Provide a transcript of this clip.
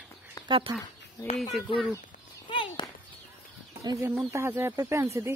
কাঁথা, এই যে গরু, এই যে মুনতাহা যায় পেঁপে আনছে দি।